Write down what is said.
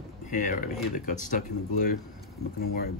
Hair over here that got stuck in the glue. I'm not going to worry.